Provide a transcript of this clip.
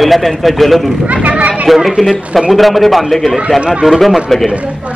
पहिला त्यांचा जलदुर्ग. जेवढे किल्ले समुद्रामध्ये बांधले गेले त्यांना दुर्ग म्हटलं गेले.